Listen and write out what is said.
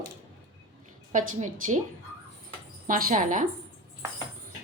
పచ్చిమిర్చి, మసాలా.